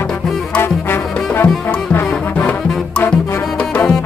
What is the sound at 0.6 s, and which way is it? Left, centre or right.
Music, left.